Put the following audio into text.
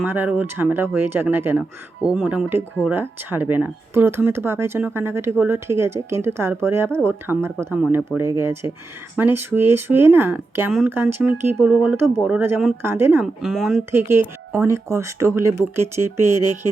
আমার আর ওর ঝামেলা হয়ে যাক না কেন, ও মোটামুটি ঘোরা ছাড়বে না। প্রথমে তো বাবার জন্য কান্নাকাটি করলো ঠিক আছে, কিন্তু তারপরে আবার ওর ঠাম্মার কথা মনে পড়ে গেছে। মানে শুয়ে শুয়ে না কেমন কাঁদছে আমি কী বলবো বলো তো, বড়রা যেমন কাঁদে না মন থেকে, অনেক কষ্ট হলে বুকে চেপে রেখে।